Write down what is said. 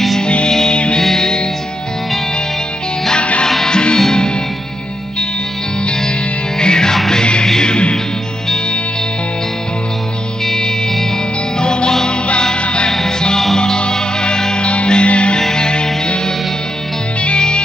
Feelings like I do, and I blame you. No one bites back his heart.